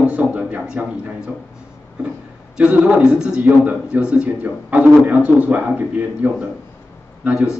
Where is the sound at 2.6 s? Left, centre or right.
Centre.